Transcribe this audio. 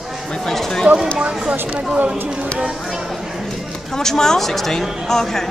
Main phase 2. Double Mind Crush, Mega and 2 Diva. How much am I on? 16. Oh, okay.